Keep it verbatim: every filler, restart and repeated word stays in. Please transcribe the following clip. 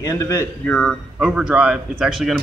End of it, your overdrive, it's actually gonna